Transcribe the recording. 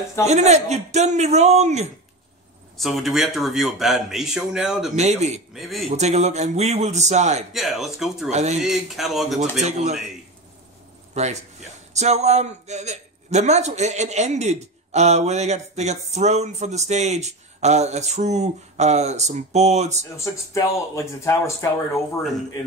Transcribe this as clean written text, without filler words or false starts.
Internet, you've done me wrong. So do we have to review a bad May show now? Maybe. Maybe. We'll take a look and we will decide. Yeah, let's go through a big catalog that's available in May. Right. Yeah. So the match, it ended where they got thrown from the stage through some boards. It was like fell, like the towers fell right over and.